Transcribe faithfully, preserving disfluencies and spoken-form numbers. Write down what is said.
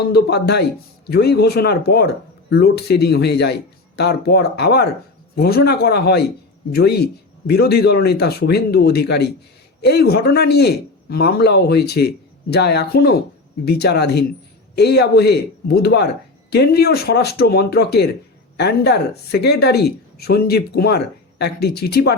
বন্দ্যোপাধ্যায় জয়ী ঘোষণার পর লোডশেডিং হয়ে যায়। তারপর আবার ঘোষণা করা হয় জয়ী বিরোধী দলনেতা শুভেন্দু অধিকারী। এই ঘটনা নিয়ে মামলাও হয়েছে, যা এখনও বিচারাধীন। এই আবহে বুধবার কেন্দ্রীয় স্বরাষ্ট্র মন্ত্রকের আন্ডার সেক্রেটারি সঞ্জীব কুমার একটি চিঠি।